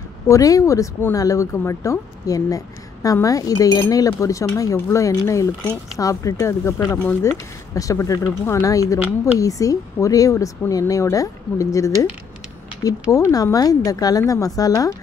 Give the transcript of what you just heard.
ஒரே ஒரு ஸ்பூன் அளவுக்கு மட்டும் எண்ணெய். நம்ம இதை எண்ணெயில் பொரிச்சோம்னா எவ்வளோ எண்ணெய் இழுக்கும், சாப்பிட்டுட்டு அதுக்கப்புறம் நம்ம வந்து கஷ்டப்பட்டுட்டு இருப்போம். ஆனால் இது ரொம்ப ஈஸி, ஒரே ஒரு ஸ்பூன் எண்ணெயோட முடிஞ்சிருது. இப்போது நம்ம இந்த கலந்த மசாலா.